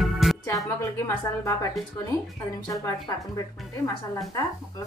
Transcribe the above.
చేప ముక్కలకి మసాలాలు బాగా పట్టించుకొని 10 నిమిషాల పాటు పక్కన పెట్టుకుంటే మసాలా అంతా ముక్కలు.